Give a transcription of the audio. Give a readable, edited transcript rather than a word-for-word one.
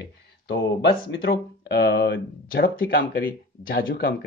તો બસ મિત્રો, ઝડપથી કામ કરી, ઝાઝું કામ.